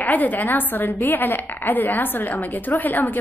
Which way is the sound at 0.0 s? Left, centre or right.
Left.